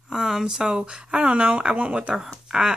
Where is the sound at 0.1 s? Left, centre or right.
Centre.